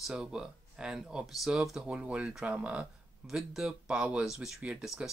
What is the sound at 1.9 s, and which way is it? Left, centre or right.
Speech, centre.